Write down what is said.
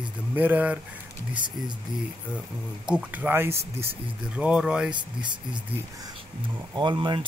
Is the mirror, this is the cooked rice, this is the raw rice, this is the almond.